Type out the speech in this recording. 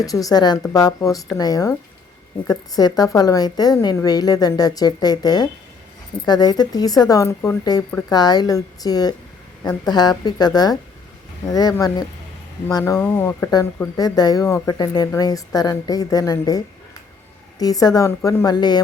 చూసారా ఎంత బాగా పోస్తున్నాయో. ఇంకా సీతాఫలం అయితే నేను వేయలేదండి ఆ చెట్టు అయితే. ఇంకా అదైతే తీసేద్దాం అనుకుంటే ఇప్పుడు కాయలు ఇచ్చి ఎంత హ్యాపీ కదా. అదే మనం ఒకటి అనుకుంటే దైవం ఒకటి నిర్ణయిస్తారంటే ఇదేనండి. తీసేద్దాం అనుకొని మళ్ళీ.